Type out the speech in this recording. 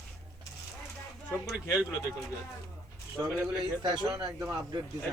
সম্পূর্ণ ঘেরগুলো দেখুন। সব এগুলো ঈদ ফ্যাশন, একদম আপডেট ডিজাইন।